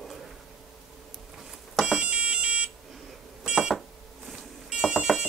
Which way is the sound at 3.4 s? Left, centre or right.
Centre.